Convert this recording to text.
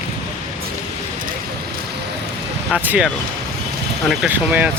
আছি আরও অনেকটা সময় আছে।